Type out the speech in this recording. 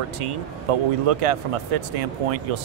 But what we look at from a fit standpoint, you'll